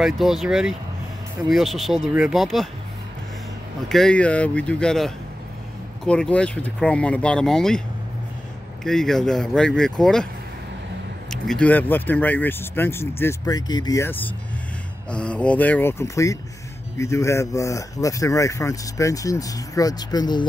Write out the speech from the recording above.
Right doors already, and we also sold the rear bumper. Okay, we do got a quarter glass with the chrome on the bottom only. Okay, you got a right rear quarter. You do have left and right rear suspension, disc brake, ABS, all there, all complete. You do have left and right front suspension, strut, spindle.